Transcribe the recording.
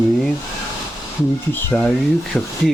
में उनकी शारीरिक शक्ति।